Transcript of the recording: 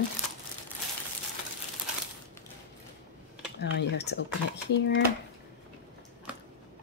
You have to open it here.